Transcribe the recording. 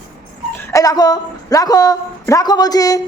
এই রাখো রাখো রাখো বলছি।